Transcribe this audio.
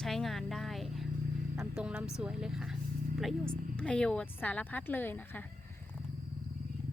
ช้งานได้ ลำตรงลำสวยเลยค่ะ ประโยชน์สารพัดเลยนะคะ